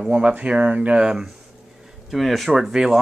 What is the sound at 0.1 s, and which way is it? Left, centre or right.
Speech, right.